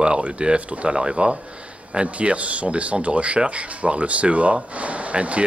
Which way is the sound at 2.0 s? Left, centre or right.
Right.